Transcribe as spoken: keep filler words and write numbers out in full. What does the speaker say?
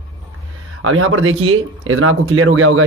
अब यहाँ पर देखिए इतना आपको क्लियर हो गया होगा।